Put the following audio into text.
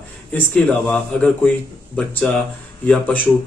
इसके अलावा अगर कोई बच्चा या पशु।